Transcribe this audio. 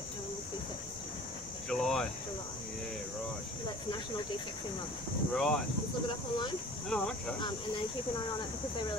Animals desexed. July. July. Yeah, right. That's National Desexing Month. Right. Just look it up online. Oh, okay. And then keep an eye on it because they